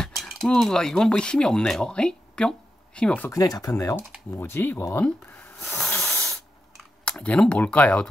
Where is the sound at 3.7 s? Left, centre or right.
Left.